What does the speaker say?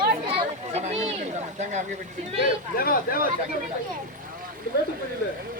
Deva Deva.